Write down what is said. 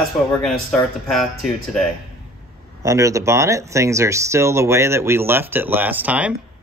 That's what we're going to start the path to today. Under the bonnet, things are still the way that we left it last time.